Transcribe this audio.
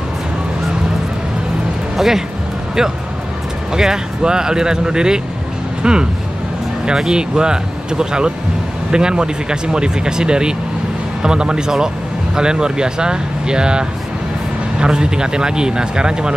Oke, yuk. Oke ya, gua Aldi Rais undur diri. Sekali lagi gua cukup salut dengan modifikasi-modifikasi dari teman-teman di Solo. Kalian luar biasa, ya harus ditingkatin lagi. Nah, sekarang cuma